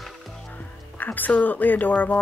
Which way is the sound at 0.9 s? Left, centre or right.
Left.